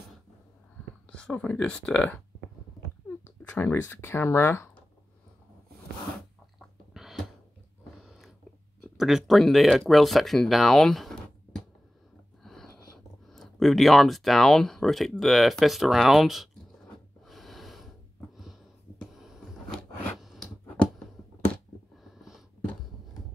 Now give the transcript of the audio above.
So if I just try and raise the camera. But just bring the grill section down. Move the arms down, rotate the fist around.